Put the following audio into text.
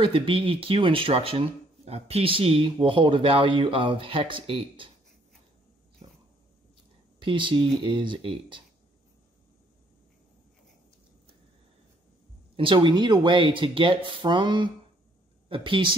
With the BEQ instruction, PC will hold a value of hex 8. So PC is 8. And so we need a way to get from a PC